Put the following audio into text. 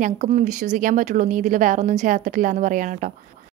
ഞങ്ങൾക്കും വിശ്വസിക്കാൻ പറ്റുള്ളൂ നീ ഇതിൽ വേറൊന്നും ചേർത്തിട്ടില്ല എന്ന് പറയാണ് കേട്ടോ.